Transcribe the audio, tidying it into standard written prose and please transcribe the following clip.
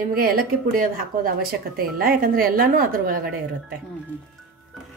ನಿಮಗೆ ಏಲಕ್ಕಿ ಪುಡಿ ಅದು ಹಾಕೋದು ಅವಶ್ಯಕತೆ ಇಲ್ಲ, ಯಾಕಂದರೆ ಎಲ್ಲನೂ ಅದ್ರ ಒಳಗಡೆ ಇರುತ್ತೆ.